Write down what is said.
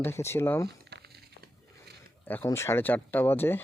দেখেছিলাম। এখন 4:30 বাজে।